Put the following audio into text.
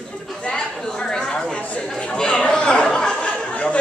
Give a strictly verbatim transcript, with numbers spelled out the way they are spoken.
That will not happen again.